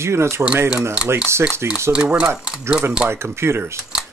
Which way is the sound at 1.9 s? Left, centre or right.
Centre.